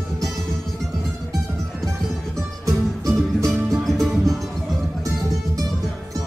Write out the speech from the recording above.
(no speech)